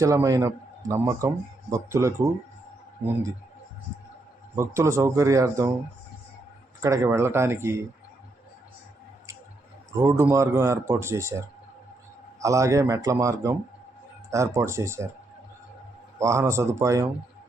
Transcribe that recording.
నిశ్చలమైన నమ్మకం భక్తులకు ఉంది. భక్తుల సౌకర్యార్థం ఇక్కడికి వెళ్ళటానికి రోడ్డు మార్గం ఏర్పాటు చేశారు. అలాగే మెట్ల మార్గం ఏర్పాటు చేశారు. వాహన సదుపాయం.